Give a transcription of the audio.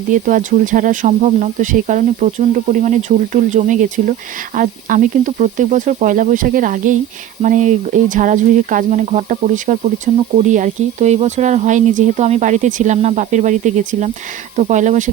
দিয়ে তো আর ঝুল ঝাড়া সম্ভব না, তো সেই কারণে প্রচণ্ড পরিমাণে ঝুল টুল জমে গেছিলো। আর আমি কিন্তু প্রত্যেক বছর পয়লা বৈশাখের আগেই মানে এই ঝাড়াঝুড়ির কাজ, মানে ঘরটা পরিষ্কার পরিচ্ছন্ন করি আর কি। তো এই বছর আর হয়নি, যেহেতু আমি বাড়িতে ছিলাম না, বাপের বাড়িতে গেছিলাম। তো পয়লা বৈশাখ।